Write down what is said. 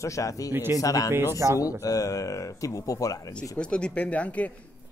Associati saranno su TV Popolare. Sì, questo dipende anche.